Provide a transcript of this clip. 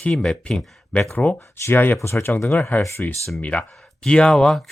키 매핑, 매크로, GIF 설정 등을 할 수 있습니다. VIA와